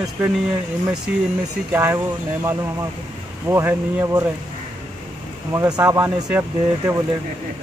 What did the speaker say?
इस पे नहीं है, MSc क्या है वो नहीं मालूम हमारे, वो है नहीं है बोल रहे, मगर साहब आने से अब दे देते बोले।